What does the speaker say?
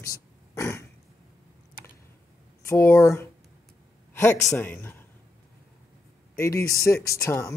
For hexane, 86 times.